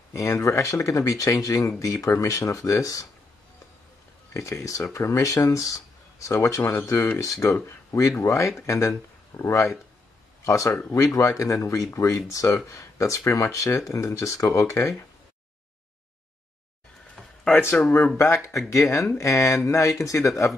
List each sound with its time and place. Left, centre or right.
0.1 s speech: left
4.3 s speech: left
17.6 s speech: left